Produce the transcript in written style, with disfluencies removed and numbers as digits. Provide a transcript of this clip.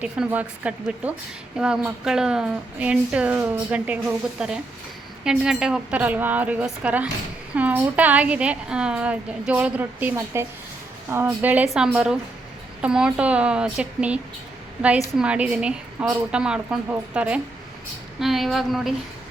Tiffin box ಕಟ್ಟಿಬಿಟ್ಟು ಇವಾಗ ಮಕ್ಕಳು 8 ಗಂಟೆಗೆ ಹೋಗುತ್ತಾರೆ. 8 ಗಂಟೆಗೆ ಹೋಗ್ತಾರಲ್ವ, ಅವರಿಗೋಸ್ಕರ ಊಟ ಆಗಿದೆ. ಜೋಳದ ರೊಟ್ಟಿ ಮತ್ತು ಬೇಳೆ ಸಾಂಬಾರು, ಟೊಮೊಟೊ ಚಟ್ನಿ, ರೈಸ್ ಮಾಡಿದ್ದೀನಿ. ಅವ್ರು ಊಟ ಮಾಡ್ಕೊಂಡು ಹೋಗ್ತಾರೆ. ಇವಾಗ ನೋಡಿ.